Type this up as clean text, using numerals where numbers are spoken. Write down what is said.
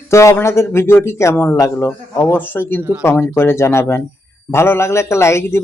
তো আপনাদের ভিডিওটি কেমন লাগলো অবশ্যই কিন্তু কমেন্ট করে জানাবেন। ভালো লাগলে একটা লাইক দিবেন।